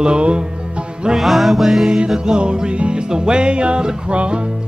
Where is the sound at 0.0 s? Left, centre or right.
Right.